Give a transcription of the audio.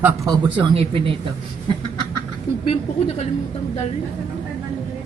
Papaubos yung ngipin nito. Yung pimpo ko, nakalimutan ko dali.